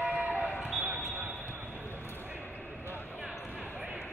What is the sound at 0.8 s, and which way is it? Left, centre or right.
Basketball bounce, right.